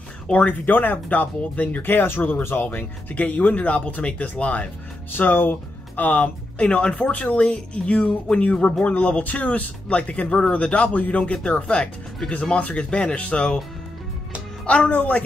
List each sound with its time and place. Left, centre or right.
0.3 s speech: left
0.7 s speech: left
1.8 s speech: left
5.1 s speech: left
14.7 s speech: left